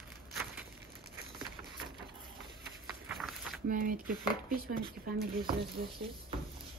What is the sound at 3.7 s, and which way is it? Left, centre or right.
Speech, right.